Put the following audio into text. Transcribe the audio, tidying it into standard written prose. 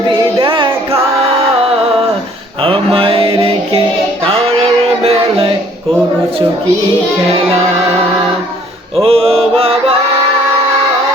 দেখা, আমায় রেখে তারার মেলায় করছো কি খেলা? ও বাবা।